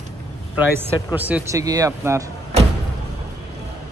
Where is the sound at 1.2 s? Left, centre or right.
Centre.